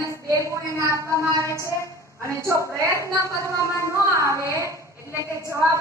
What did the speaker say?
-2 ગુણ એને આપવામાં આવે છે. અને જો પ્રયત્ન કરવામાં ન આવે, એટલે કે જવાબ.